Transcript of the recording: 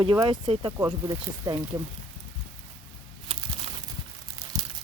Сподіваюсь, цей також буде чистеньким.